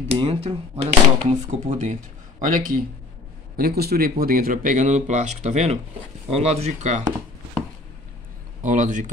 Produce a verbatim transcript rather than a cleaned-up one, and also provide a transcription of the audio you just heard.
Dentro, olha só como ficou por dentro. Olha aqui. Olha, eu costurei por dentro, ó, pegando no plástico, tá vendo? Olha o lado de cá. Olha o lado de cá.